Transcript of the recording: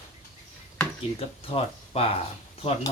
กินกับทอดปลาทอด